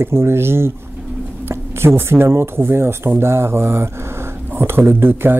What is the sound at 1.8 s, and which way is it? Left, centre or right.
Speech, right.